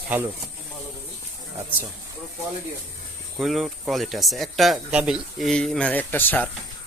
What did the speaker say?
ভালো। আচ্ছা, কোয়ালিটি আছে। একটা গাবি এই মানে একটা সার।